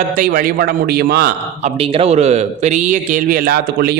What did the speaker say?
வழிபட முடியுமா அப்படிங்கிற ஒரு பெரிய கேள்வி எல்லாத்துக்குள்ளேயும்.